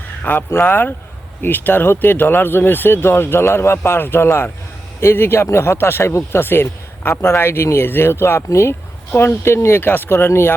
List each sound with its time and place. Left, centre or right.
0.2 s speech: left